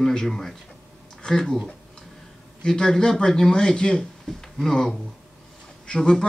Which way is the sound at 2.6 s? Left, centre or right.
Centre.